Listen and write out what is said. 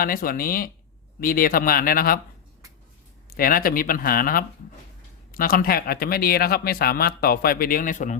ในส่วนนี้รีเลย์ทำงานได้นะครับ แต่น่าจะมีปัญหานะครับ หน้า contact อาจจะไม่ดีนะครับ ไม่สามารถต่อไฟไปเลี้ยงในส่วนของ